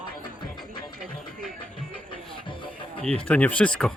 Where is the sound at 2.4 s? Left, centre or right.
Left.